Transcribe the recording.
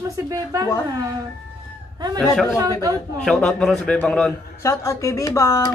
Mo si Bebang ha. Ay, may shout out mo. Shout out mo ron si Bebang ron. Shout out kay Bebang.